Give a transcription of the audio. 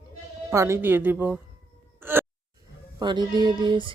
পানি দিয়ে দিব। পানি দিয়ে দিয়েছি।